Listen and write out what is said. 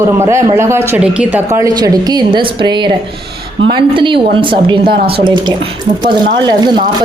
ஒரு முறை மிளகாய் செடிக்கு, தக்காளி செடிக்கு இந்த ஸ்ப்ரேயரை மந்த்லி ஒன்ஸ் அப்படின்னு தான் நான் சொல்லியிருக்கேன். 30 நாள்லேருந்து 40.